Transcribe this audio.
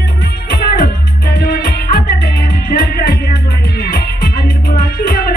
Sarung, tenun, ATBM, dan kerajinan lainnya. Hadir pula tiga.